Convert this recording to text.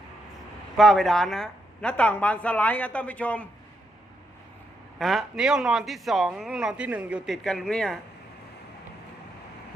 ฝ้าเพดานนะฮะหน้าต่างบานสไลด์ครับท่านผู้ชม นะฮะนี่ห้องนอนที่สองห้องนอนที่หนึ่งอยู่ติดกันตรงนี้ฮะ